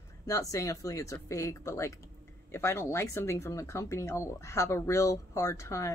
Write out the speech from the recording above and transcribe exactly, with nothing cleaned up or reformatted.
Not saying affiliates are fake, but like if I don't like something from the company, I'll have a real hard time.